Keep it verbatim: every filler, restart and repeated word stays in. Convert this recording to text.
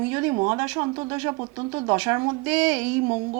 যদি মহাদশা, অন্তর্দশা, প্রত্যন্ত দশার মধ্যে এই মঙ্গল।